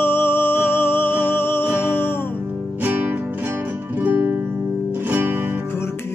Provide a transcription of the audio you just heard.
Porque